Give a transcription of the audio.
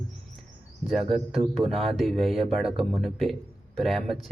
జగత్తు పునాది వేయబడక మునుపే ప్రేమ.